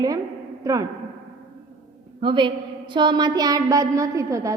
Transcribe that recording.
એમ 3. હવે 6માંથી 8 બાદ નથી થતા.